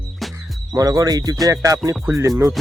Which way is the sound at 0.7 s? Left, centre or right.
Right.